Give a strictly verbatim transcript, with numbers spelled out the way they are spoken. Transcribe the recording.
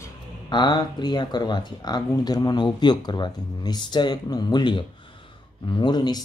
આ ક્રિયા કરવાથી, આ ગુણધર્મનો ઉપયોગ કરવાથી નિશ્ચાયકનું મૂલ્ય મૂળ.